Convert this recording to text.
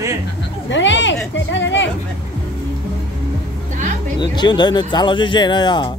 Tsis ntawd nws txav los ze ze no yog.